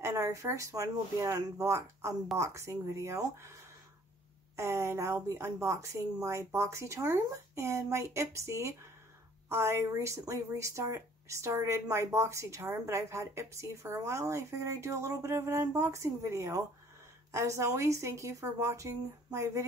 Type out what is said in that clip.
And our first one will be an unboxing video. And I'll be unboxing my BoxyCharm and my Ipsy. I recently restarted my BoxyCharm, but I've had Ipsy for a while. I figured I'd do a little bit of an unboxing video. As always, thank you for watching my video.